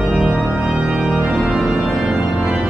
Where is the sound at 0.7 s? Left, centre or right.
Centre.